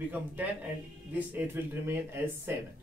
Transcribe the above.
Become 10 and this 8 will remain as 7.